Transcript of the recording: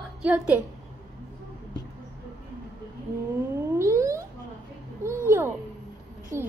Yo te. Mi. Io.